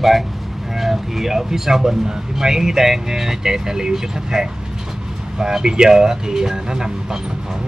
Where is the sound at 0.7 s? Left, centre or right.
Centre.